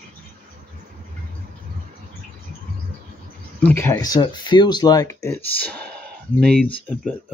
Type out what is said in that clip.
Okay, so it feels like it needs a bit